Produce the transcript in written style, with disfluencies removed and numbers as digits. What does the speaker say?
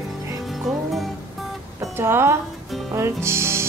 됐고, 럽죠? 옳지.